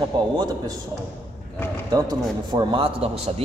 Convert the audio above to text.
Uma para outra, pessoal, tanto no formato da roçadeira.